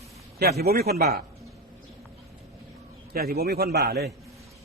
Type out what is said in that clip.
แทบสิบ่มีคนบ้า แทบสิบ่มีคนบ้าเลย